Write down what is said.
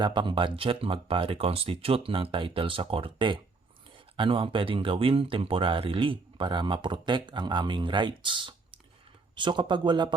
Pang budget magpa-reconstitute ng title sa korte. Ano ang pwedeng gawin temporarily para ma-protect ang aming rights? So kapag wala pa